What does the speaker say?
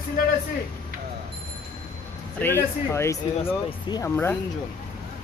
আর এই বাস পাইছি আমরা। তিনজন।